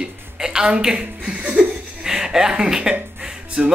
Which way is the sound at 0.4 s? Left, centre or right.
Centre.